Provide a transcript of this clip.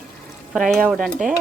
Fry అవుడంటే.